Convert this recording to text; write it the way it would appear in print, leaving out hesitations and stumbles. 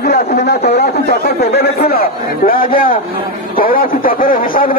ଆସିଲେ ନା 84 ଚକ କେବେ ଦେଖିଲ? ନା ଆଜ୍ଞା, 84 ଚକର ହିସାବ।